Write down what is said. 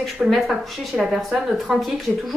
Je peux le mettre à coucher chez la personne tranquille, j'ai toujours